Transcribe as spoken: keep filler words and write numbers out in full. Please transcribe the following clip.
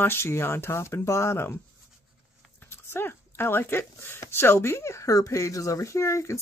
Washi on top and bottom. So yeah, I like it. Shelby, her page is over here. You can